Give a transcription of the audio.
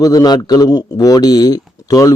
20 நாட்களும் ஓடி தோல்வி.